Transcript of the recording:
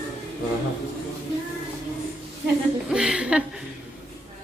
Aha.